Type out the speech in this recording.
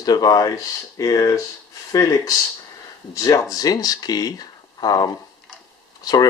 Device is Felix Dzerzhinsky. Sorry.